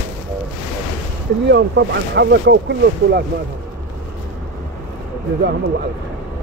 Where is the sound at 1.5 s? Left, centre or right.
Right.